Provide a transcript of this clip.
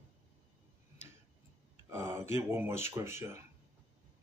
Get one more scripture.